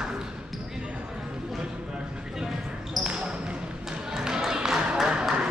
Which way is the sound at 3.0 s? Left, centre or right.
Right.